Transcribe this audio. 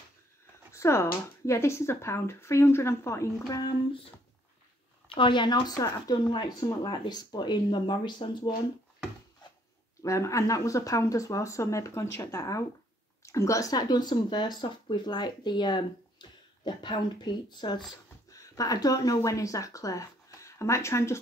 So, yeah, this is £1, 314 grams. Oh yeah, and also I've done like something like this, but in the Morrison's one. And that was £1 as well, so maybe go and check that out. I'm going to start doing some verse off with like the pound pizzas, but I don't know when exactly. I might try and just